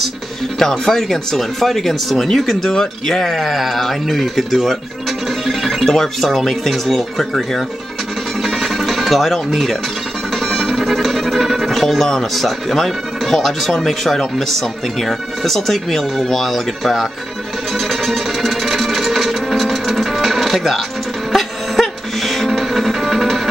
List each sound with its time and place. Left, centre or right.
0.6 s speech: centre
5.5 s music: centre
5.9 s speech: centre
8.4 s music: centre
9.5 s speech: centre
10.4 s music: centre
12.4 s speech: centre
17.7 s music: centre